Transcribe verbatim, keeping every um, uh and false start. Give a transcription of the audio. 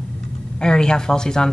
I already have falsies on.